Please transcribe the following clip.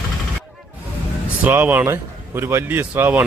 സ്രാവാണ്, ഒരു വലിയ സ്രാവാണ്.